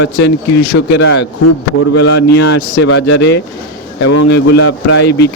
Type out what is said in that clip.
পাচ্ছেন কৃষকেরা খুব ভোরবেলা নিয়ে আসছে বাজারে এবং এগুলা প্রায় বিক্রি।